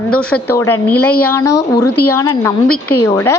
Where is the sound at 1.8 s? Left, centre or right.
Left.